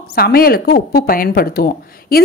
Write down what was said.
சமையலுக்கு உப்பு பயன்படுத்துவோம். இது.